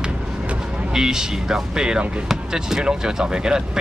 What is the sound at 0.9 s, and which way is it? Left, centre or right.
Speech, centre.